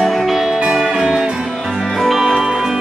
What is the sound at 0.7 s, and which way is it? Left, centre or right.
Music, centre.